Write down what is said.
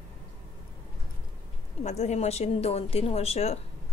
माझं हे मशीन 2-3 वर्ष.